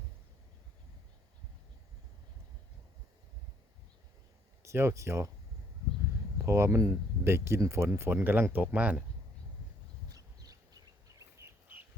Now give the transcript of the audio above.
เขียวเขียว เพราะว่ามันได้กลิ่นฝน ฝนกำลังตกมาเนี่ย